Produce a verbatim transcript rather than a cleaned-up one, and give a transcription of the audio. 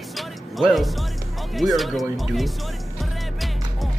Well, we are going to.